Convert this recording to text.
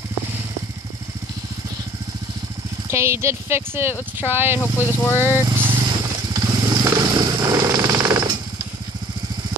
Okay, he did fix it. Let's try it. Hopefully this works.